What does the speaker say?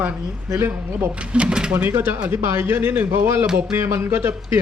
มาณนี้ในเรื่องของระบบ วันนี้ก็จะอธิบายเยอะนิดหนึ่งเพราะว่าระบบเนี่ยมันก็จะเปลี่ยน